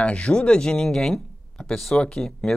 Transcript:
Ajuda de ninguém, a pessoa que, mesmo